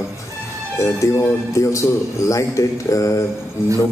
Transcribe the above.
They also liked it. No.